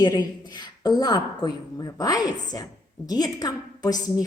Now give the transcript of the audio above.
Лапкою вмивається, діткам посміхається.